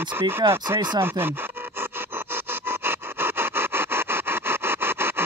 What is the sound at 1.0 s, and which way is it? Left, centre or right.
Speech, right.